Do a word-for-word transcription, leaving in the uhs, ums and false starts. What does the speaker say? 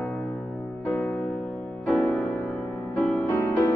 (no speech)